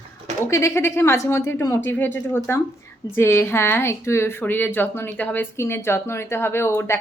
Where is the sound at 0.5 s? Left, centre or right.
Left.